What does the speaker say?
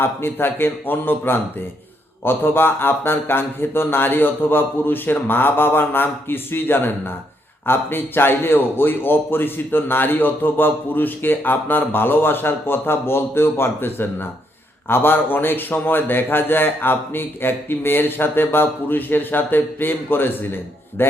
আপনি থাকেন অন্য প্রান্তে, অথবা আপনার কাঙ্ক্ষিত নারী অথবা পুরুষের মা বাবার নাম কিছুই জানেন না। আপনি চাইলেও ওই অপরিচিত নারী অথবা পুরুষকে আপনার ভালোবাসার কথা বলতেও পারতেছেন না। আবার অনেক সময় দেখা যায় আপনি একটি মেয়ের সাথে বা পুরুষের সাথে প্রেম করেছিলেন।